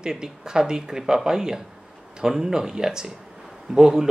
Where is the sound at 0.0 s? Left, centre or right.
Centre.